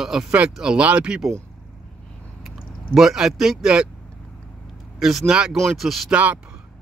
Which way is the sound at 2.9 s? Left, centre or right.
Centre.